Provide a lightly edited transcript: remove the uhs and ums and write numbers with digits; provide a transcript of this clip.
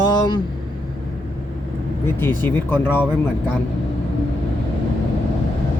ม วิถีชีวิตคนเราไม่เหมือนกัน